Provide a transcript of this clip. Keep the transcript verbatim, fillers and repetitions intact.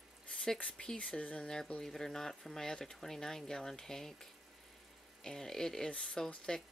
six pieces in there, believe it or not, from my other twenty-nine gallon tank. And it is so thick.